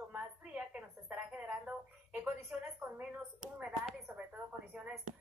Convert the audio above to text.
Más fría que nos estará generando en condiciones con menos humedad y sobre todo condiciones